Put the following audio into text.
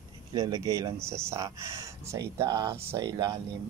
Ilalagay lang sa itaas, sa ilalim.